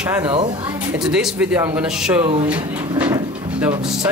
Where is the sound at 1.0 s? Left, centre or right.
Centre.